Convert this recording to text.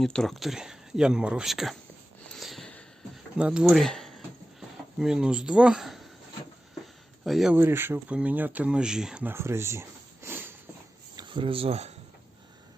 Тракторі. Янмаровська. На дворі мінус 2. А я вирішив поміняти ножі на фрезі. Фреза.